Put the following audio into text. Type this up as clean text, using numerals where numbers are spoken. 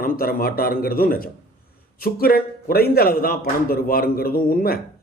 பணம் தர மாட்டாருங்கிறதும் நிஜம். சுக்கிரன் குறைந்த அளவு தான் பணம் தருவாருங்கிறதும் உண்மை.